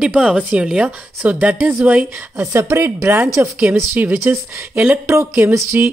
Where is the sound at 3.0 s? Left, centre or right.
Right.